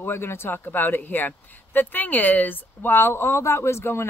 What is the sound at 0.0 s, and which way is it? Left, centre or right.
Speech, left.